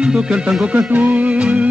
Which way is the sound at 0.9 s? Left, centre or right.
Right.